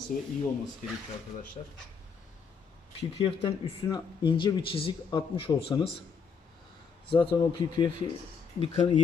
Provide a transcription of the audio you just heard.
Ve iyi olması gerekiyor arkadaşlar. PPF'ten üstüne ince bir çizik atmış olsanız zaten o PPF'i bir.